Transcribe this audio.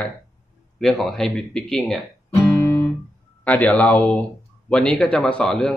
เรื่องของ Hybrid Picking เนี่ย เดี๋ยวเรา วันนี้ก็จะมาสอนเรื่อง